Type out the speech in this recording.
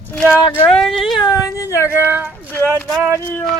લાગણીઓની જગા બેનારીઓ.